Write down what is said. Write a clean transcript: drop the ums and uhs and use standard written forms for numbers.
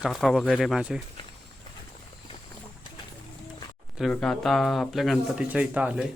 काका वगैरे माझे. तर बघा, आता आपल्या गणपतीच्या इथं आलो आहे.